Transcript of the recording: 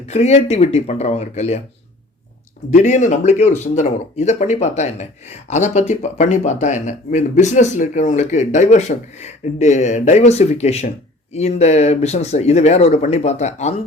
Creativity பண்ணுறவங்க இருக்கு இல்லையா, திடீர்னு நம்மளுக்கே ஒரு சிந்தனை வரும், இதை பண்ணி பார்த்தா என்ன, அதை பற்றி பண்ணி பார்த்தா என்ன. இந்த பிஸ்னஸில் இருக்கிறவங்களுக்கு டைவர்சிஃபிகேஷன், இந்த பிஸ்னஸை இது வேற ஒரு பண்ணி பார்த்தா அந்த.